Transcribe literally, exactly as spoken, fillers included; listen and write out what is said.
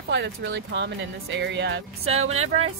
That's really common in this area. So whenever I